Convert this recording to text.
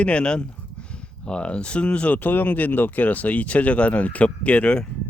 에는 순수 토종진돗개로서 잊혀져가는 겹개를